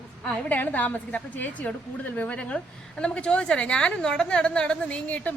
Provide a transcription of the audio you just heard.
ഇവിടെയാണ് താമസിക്കുന്നത്. അപ്പോൾ ചേച്ചിയോട് കൂടുതൽ വിവരങ്ങൾ നമുക്ക് ചോദിച്ചറിയാം. ഞാനും നടന്ന് നടന്ന് നടന്ന് നീങ്ങിയിട്ടും.